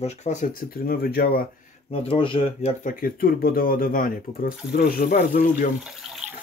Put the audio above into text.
Kwasek cytrynowy działa na drożdże jak takie turbo doładowanie. Po prostu drożdże bardzo lubią.